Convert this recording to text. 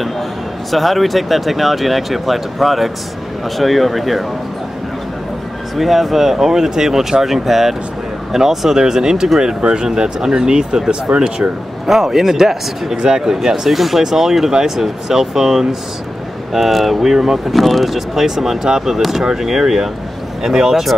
So how do we take that technology and actually apply it to products? I'll show you over here. So we have an over-the-table charging pad, and also there's an integrated version that's underneath of this furniture. Oh, in the desk. Exactly, yeah. So you can place all your devices, cell phones, Wii remote controllers, just place them on top of this charging area, and they all charge.